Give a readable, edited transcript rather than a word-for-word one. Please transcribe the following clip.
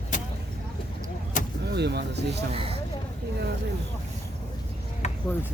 ওই মাছ আছে, ইলশা মাছ।